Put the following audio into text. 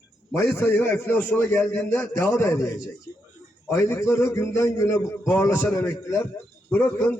Mayıs ayı enflasyona geldiğinde daha da eriyecek. Aylıkları günden güne buharlaşan emekliler bırakın.